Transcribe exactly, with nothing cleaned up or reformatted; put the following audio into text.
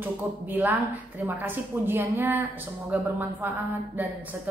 Cukup bilang terima kasih pujiannya, semoga bermanfaat dan seterusnya.